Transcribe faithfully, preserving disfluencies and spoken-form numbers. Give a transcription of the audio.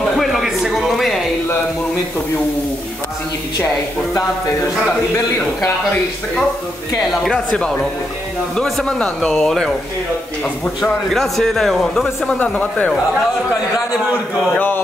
Quello che secondo me è il monumento più significativo, cioè importante della città di Berlino, caratteristico, che è la... Grazie Paolo. Dove stiamo andando, Leo? A sbocciare. Grazie Leo. Dove stiamo andando, Matteo? Alla porta di Brandeburgo. No.